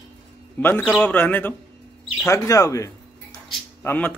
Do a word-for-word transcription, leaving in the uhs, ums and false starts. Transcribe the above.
बंद करो, अब रहने दो, थक जाओगे अब मत।